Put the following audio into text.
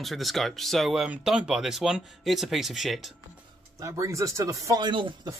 Through the scope. So don't buy this one. It's a piece of shit. That brings us to the final.